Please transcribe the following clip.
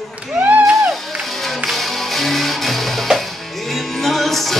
In the